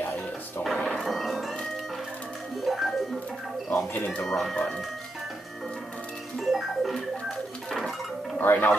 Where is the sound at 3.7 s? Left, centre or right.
Left.